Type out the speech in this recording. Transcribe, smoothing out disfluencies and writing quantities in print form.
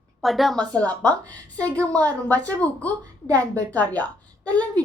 Pada masa lapang, saya gemar membaca buku dan berkarya. Dalam